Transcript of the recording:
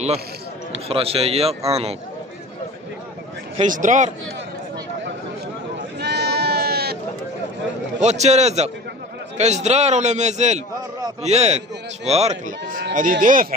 الله الفراشة هي انوب. كاينش درار والترازه، كاينش درار ولا مازال؟ ياك تبارك الله. هذه دافعه.